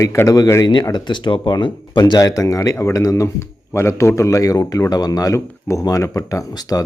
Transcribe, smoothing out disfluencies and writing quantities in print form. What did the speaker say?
വഴിക്കടവ് കഴിഞ്ഞ് അടുത്ത സ്റ്റോപ്പാണ് പഞ്ചായത്തങ്ങാടി. അവിടെ നിന്നും വലത്തോട്ടുള്ള ഈ റൂട്ടിലൂടെ വന്നാലും ബഹുമാനപ്പെട്ട ഉസ്താദ്.